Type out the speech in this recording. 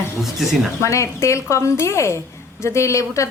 বুঝতেছি না। মানে তেল কম দিয়ে যদি এই লেবুটা।